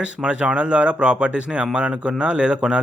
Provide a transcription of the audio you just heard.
మన ఛానల్ ద్వారా ప్రాపర్టీస్ని అమ్మాలనుకున్నా లేదా కొనాలి.